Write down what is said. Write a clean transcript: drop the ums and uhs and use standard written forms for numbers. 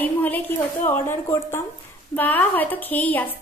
Time হলে কি হতো, অর্ডার করতাম বা হয়তো খেয়েই আসতাম।